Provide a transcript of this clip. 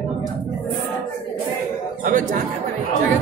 अबे।